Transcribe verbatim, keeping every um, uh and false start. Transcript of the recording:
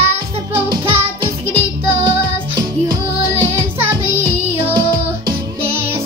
Hasta provocados gritos y un desafío.